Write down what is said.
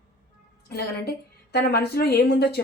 ఎలాగనంటే తన మనసులో ఏముందో.